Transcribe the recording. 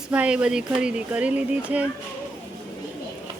ભાઈ બધી ખરીદી કરી લીધી છે.